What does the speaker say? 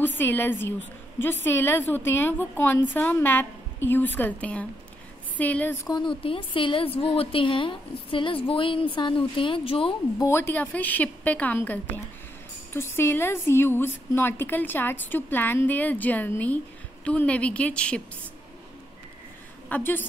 Sailors use? जो sellers होते हैं वो कौन सा मैप यूज़ करते हैं? सेलर्स कौन होते हैं? सेलर्स वो होते हैं, सेलर्स वो इंसान होते हैं जो बोट या फिर शिप पे काम करते हैं। तो sailors use nautical charts to plan their journey to navigate ships. अब जो